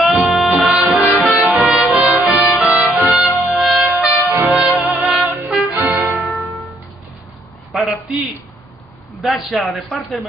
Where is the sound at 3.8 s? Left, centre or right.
Right.